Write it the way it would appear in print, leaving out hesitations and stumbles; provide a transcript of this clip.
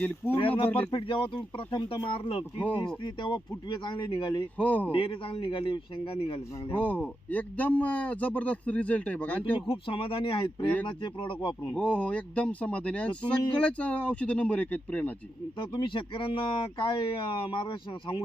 गेली पूर्ण भरली. प्रेरणा परफेक्ट. जेव्हा तुम्ही प्रथमतः मारलं की हो. तेव्हा फुटवे चांगले निघाले, हो हो डेरे चांगले निघाले, शेंगा निघाले चांगल्या. हो, एकदम जबरदस्त रिझल्ट आहे बघा. आणि तुम्ही खूप समाधानी आहेत प्रेरणाचे प्रोडक्ट वापरून? हो, एकदम समाधानी आहे. सगळेच औषध नंबर एक आहेत प्रेरणाची. तर तुम्ही शेतकऱ्यांना काय मार्गदर्शन सांगू?